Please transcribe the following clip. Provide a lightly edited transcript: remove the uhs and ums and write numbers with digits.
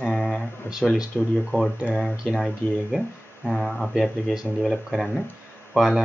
Visual Studio Code කියන IDE එක අපේ ඇප්ලිකේෂන් ඩෙවලොප් කරන්න. ඔයාලා.